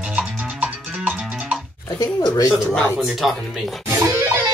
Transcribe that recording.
I think I'm gonna raise the Shut your mouth when you're talking to me.